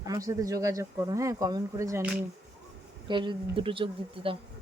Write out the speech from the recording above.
আমার সাথে যোগাযোগ করো, হ্যাঁ, কমেন্ট করে জানিও। কেউ যদি দুটো চোখ দিতে দাও।